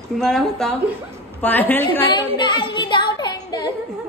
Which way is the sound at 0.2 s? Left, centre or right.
Centre.